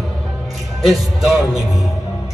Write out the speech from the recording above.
इस दौर में भी।